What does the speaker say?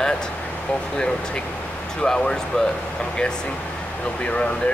Hopefully it'll take 2 hours, but I'm guessing it'll be around there.